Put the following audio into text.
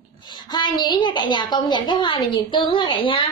Hoa nhí nha cả nhà, công nhận cái hoa này nhìn cưng ha cả nhà.